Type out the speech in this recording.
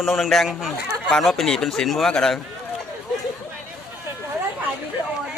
ดงแดงๆปานว่าเป็นหนี้เป็นสินเพราะว่าก็ได้ ถ่ายวิดีโอ